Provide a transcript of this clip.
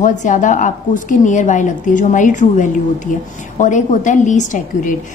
बहुत ज़्यादा आपको उसके नियर बाय लगती है जो हमारी ट्रू वैल्यू होती है। और एक होता है लीस्ट एक्यूरेट।